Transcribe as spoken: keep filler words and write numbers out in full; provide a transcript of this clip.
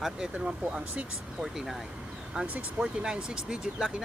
At ito naman po ang six forty-nine. Ang six forty-nine, six-digit lucky